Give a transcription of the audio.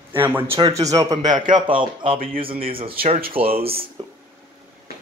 And when churches open back up, I'll be using these as church clothes.